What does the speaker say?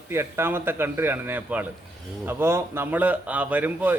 8ാമത്തെ കൺട്രിയാണ് നേപ്പാൾ. അപ്പോൾ നമ്മൾ വരുമ്പോൾ